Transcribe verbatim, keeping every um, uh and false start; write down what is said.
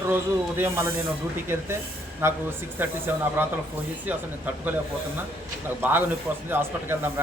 రోజు ఉదయం మళ్ళీ నేను డ్యూటీకి వెళ్తే నాకు six thirty seven ఆ ప్రాంతంలో ఫోన్ చేసి, అసలు నేను తట్టుకోలేకపోతున్నా, నాకు బాగా నొప్పి వస్తుంది, హాస్పిటల్కి వెళ్దాం.